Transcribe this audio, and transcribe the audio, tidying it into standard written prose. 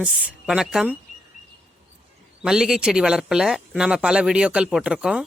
வணக்கம். மல்லிகை செடி வளர்ப்பில் நம்ம பல வீடியோக்கள் போட்டிருக்கோம்.